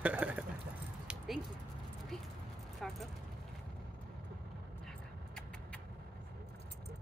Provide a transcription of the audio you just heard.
Thank you. Okay. Taco. Taco.